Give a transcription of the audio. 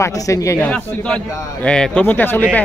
Parte sem ninguém não. É, todo mundo tem a sua liberdade.